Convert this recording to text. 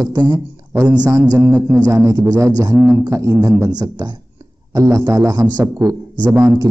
सकते हैं और इंसान जन्नत में जाने के बजाय जहन्नम का ईंधन बन सकता है। अल्लाह ताला हम सबको ज़बान के।